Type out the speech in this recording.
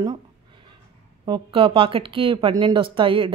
ఒక్క పాకెట్కి 12 వస్తాయి.